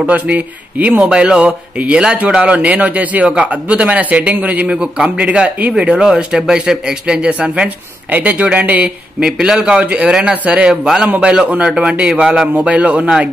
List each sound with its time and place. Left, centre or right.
0.0 s a man's voice: right